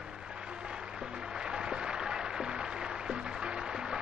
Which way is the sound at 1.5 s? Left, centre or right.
Centre.